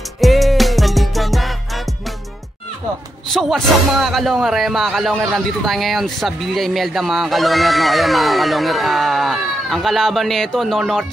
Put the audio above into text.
Eh, halika na at manood. So what's up mga kalonger, eh, mga kalonger, nandito tayo ngayon sa Villa Imelda mga kalonger, no? Ayan mga kalonger, ang kalaban nito, no, North.